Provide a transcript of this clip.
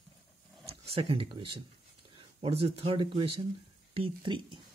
Second equation. What is the third equation? T3.